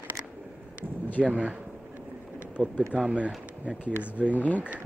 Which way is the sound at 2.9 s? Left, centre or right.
Right.